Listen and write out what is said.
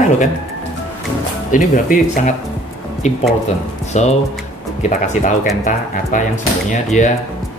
Loh kan? Ini berarti sangat important. So, kita kasih tahu Kenta apa yang sebenarnya dia.